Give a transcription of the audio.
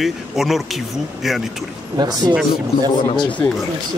Au Nord Kivu et en Ituri. Merci. Merci beaucoup. Merci.